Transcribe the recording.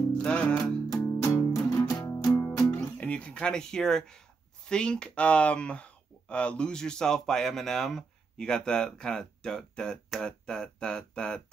Da, da. And you can kind of hear, think Lose Yourself by Eminem. You got that kind of da da da da da da.